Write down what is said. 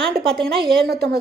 பார்த்தீங்கன்னா 750.